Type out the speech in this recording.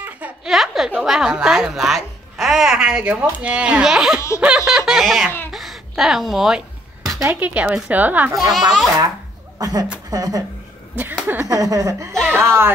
Rớt rồi cô ba không tính. Làm lại. Ê, hai kiểu mút nha. Nè. Tới thằng muội. Lấy cái kẹo bình sữa coi. Còn cái bóng kìa. Rồi.